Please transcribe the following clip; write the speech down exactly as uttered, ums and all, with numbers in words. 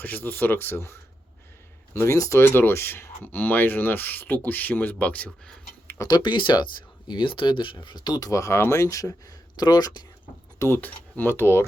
Хоча тут сорок сил. Но він стоїть дорожче. Майже на штуку з чимось баксів. А то п'ятдесят сил. І він стоїть дешевше. Тут вага менше трошки. Тут мотор.